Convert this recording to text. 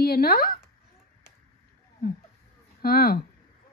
है ना? हाँ।